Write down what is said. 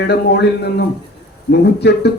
മുകളിൽ നിന്നും 108.